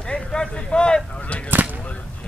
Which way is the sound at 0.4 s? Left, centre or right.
Left.